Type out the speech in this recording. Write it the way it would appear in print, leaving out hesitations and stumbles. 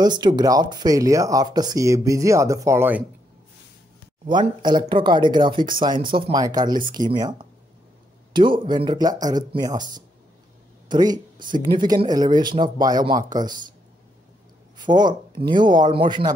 To graft failure after CABG are the following. 1. Electrocardiographic signs of myocardial ischemia. 2. Ventricular arrhythmias. 3. Significant elevation of biomarkers. 4. New wall motion.